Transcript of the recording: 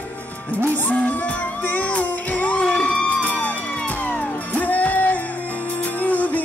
I need some loving, baby.